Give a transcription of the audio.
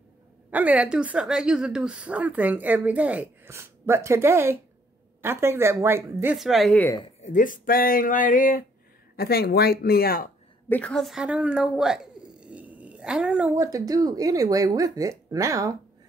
I mean, I do something. I usually do something every day. But today, I think that wiped this right here, this thing right here, I think wiped me out. Because I don't know what to do anyway with it now.